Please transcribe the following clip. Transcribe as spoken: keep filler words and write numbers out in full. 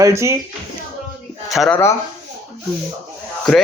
알지? 잘 알아? 그래?